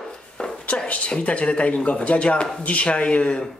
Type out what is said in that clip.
Cześć, witajcie, detailingowy dziadzia. Dzisiaj